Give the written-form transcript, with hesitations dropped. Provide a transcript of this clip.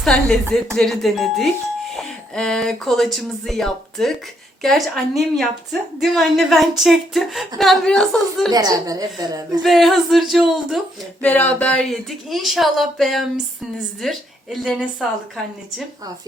Lezzetleri denedik. Kolaçımızı yaptık. Gerçi annem yaptı. Değil mi anne? Ben çektim. Ben biraz hazırcı. Beraber, hep beraber. Ve hazırcı oldum. Beraber yedik. İnşallah beğenmişsinizdir. Ellerine sağlık anneciğim. Afiyet.